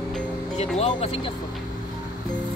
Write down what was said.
이제 노하우가 생겼어.